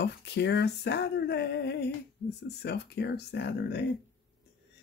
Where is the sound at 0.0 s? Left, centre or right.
Left.